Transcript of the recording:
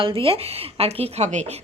দিয়ে আর কি খাবে।